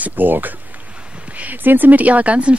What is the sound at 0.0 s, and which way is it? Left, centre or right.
Speech, right.